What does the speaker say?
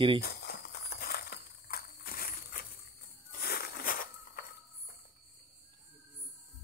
Kiri.